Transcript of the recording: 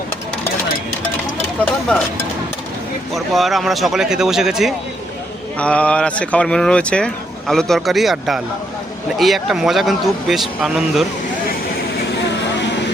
পরপর আমরা সকলে খেতে বসে গেছি। আর আজকে খাবার মেনু রয়েছে আলু তরকারি আর ডাল। মানে এই একটা মজা কিন্তু বেশ আনন্দর।